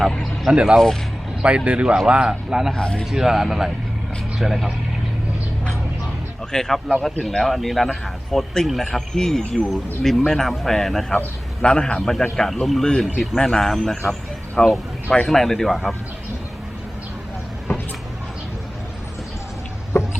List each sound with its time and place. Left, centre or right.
0.1 s speech: centre
0.5 s a man's voice: centre
2.7 s speech: centre
3.0 s speech: centre
6.5 s speech: centre
11.6 s speech: centre
11.9 s speech: centre
12.8 s speech: centre
14.1 s a sound: centre
15.3 s speech: centre